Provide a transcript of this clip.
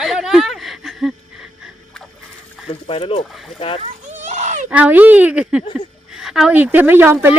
ไปแล้วนะ ลุงจะไปแล้วลูกไม่กัด เอาอีก เอาอีกแต่ไม่ยอมไป